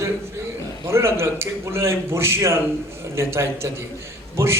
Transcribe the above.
ভালো লাগলো, কেউ বললেন আমি বর্ষিয়ান নেতা ইত্যাদি।